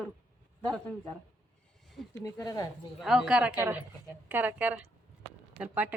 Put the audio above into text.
धरा, तुम्ही करा. तुम्ही करा ना तुम्ही. अहो, करा करा करा करा. तर पाठ.